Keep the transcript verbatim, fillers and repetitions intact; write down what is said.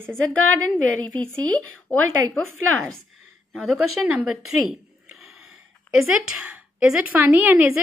This is a garden where we see all type of flowers. Now the question number three. Is it is it funny and is it